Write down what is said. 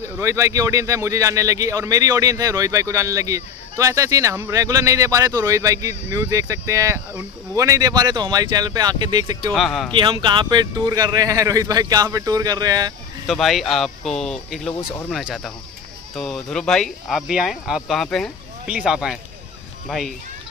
रोहित भाई की ऑडियंस है मुझे जानने लगी और मेरी ऑडियंस है रोहित भाई को जानने लगी। तो ऐसा सीन है, हम रेगुलर नहीं दे पा रहे तो रोहित भाई की न्यूज़ देख सकते हैं, वो नहीं दे पा रहे तो हमारी चैनल पे आके देख सकते हो कि हम कहाँ पे टूर कर रहे हैं, रोहित भाई कहाँ पे टूर कर रहे हैं। तो भाई आपको एक लोगों से और मिलना चाहता हूँ, तो ध्रुव भाई आप भी आएँ, आप कहाँ पे हैं, प्लीज़ आप आएँ भाई।